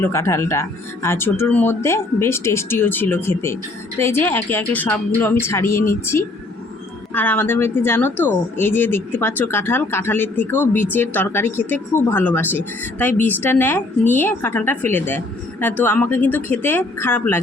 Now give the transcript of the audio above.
কাঁঠালটা, আর ছোটোর মধ্যে বেশ টেস্টিও ছিল খেতে। তো এই যে একে একে সবগুলো আমি ছাড়িয়ে নিচ্ছি। আর আমাদের বাড়িতে জানো তো, এই যে দেখতে পাচ্ছ কাঁঠাল, কাঁঠালের থেকেও বীজের তরকারি খেতে খুব ভালোবাসে, তাই বীজটা নেয়, নিয়ে কাঁঠালটা ফেলে দেয়। তো আমাকে কিন্তু খেতে খারাপ লাগে।